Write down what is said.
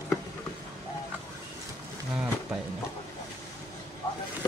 Apa ini?